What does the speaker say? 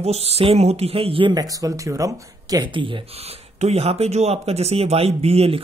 वो सेम होती है, ये मैक्सवेल थ्योरम कहती है। तो यहाँ पे जो आपका जैसे ये YBA लिखा।